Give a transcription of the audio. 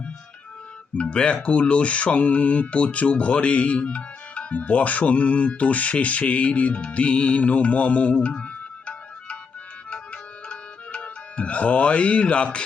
ব্যাকুল সংকোচ ভরে বসন্ত শেষের দিন মম। ভয় রাখি।